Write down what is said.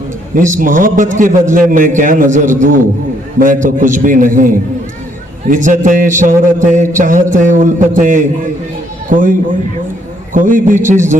इस मोहब्बत के बदले मैं क्या नज़र दूँ, मैं तो कुछ भी नहीं। इज्जतें, शोहरतें, चाहते, उल्फतें, कोई कोई भी चीज़।